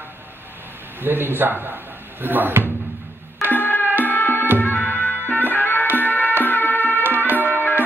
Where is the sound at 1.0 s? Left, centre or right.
Right.